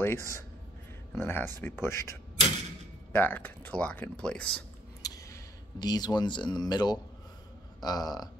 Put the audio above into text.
Place, and then it has to be pushed back to lock in place. These ones in the middle,